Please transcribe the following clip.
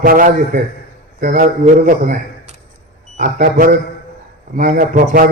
पराजित आहे, त्याला विरोधक नाही. आतापर्यंत माझ्या पप्पा.